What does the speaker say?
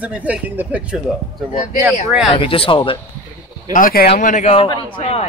To be taking the picture though. Yeah, Brad. Okay, just hold it. Okay, I'm gonna go.